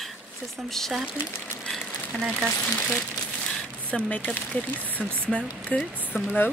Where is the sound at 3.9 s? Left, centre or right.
Left.